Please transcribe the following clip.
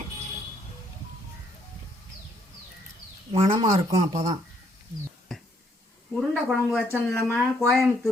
மணமாக இருக்கும். அப்போ தான் உருண்டை குழம்பு வச்சோம்லம்மா, கோயம்புத்தூர்.